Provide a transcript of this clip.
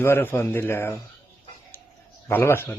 পরে ফোন দিলে ভালোবাসো।